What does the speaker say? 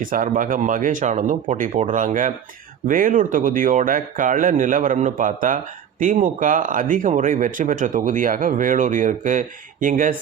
சார்பாக மகேஷ் ஆனந்தும் போட்டி போடுறாங்க. வேலூர் தொகுதியோட கள நிலவரம்னு பார்த்தா திமுக அதிக முறை வெற்றி பெற்ற தொகுதியாக வேலூர் இருக்கு. இங்க.